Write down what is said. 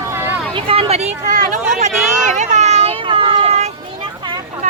พี่การสวัสดีค่ะ น้องมุกสวัสดี บ๊ายบายบ๊ายบาย นี่นะคะ